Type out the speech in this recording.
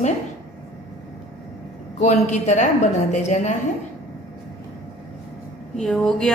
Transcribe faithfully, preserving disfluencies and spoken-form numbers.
में कोन की तरह बनाते जाना है। ये हो गया।